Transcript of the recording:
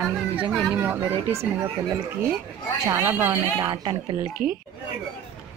నిజంగా ఎన్ని వెరైటీస్ ఉన్నాయో పిల్లలకి, చాలా బాగున్నాయి ఇక్కడ ఆడటానికి పిల్లలకి.